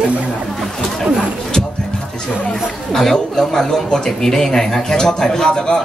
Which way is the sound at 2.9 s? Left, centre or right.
Centre.